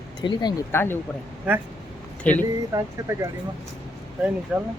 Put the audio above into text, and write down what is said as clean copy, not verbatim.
થેલી ત્યાં ગઈ, ત્યાં લેવું પડે. હે? થેલી. ત્યાં છે તે ગાડીમાં. કઈ નહીં, ચાલ ને.